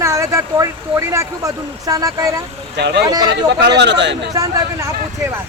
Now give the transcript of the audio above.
આવે તો તોડી નાખ્યું, બધું નુકસાન ના કર્યા. ઝાડવા રોપવાના હતા તો કાઢવાના હતા એમને. નુકસાન થયું કે ના પૂછે વાત.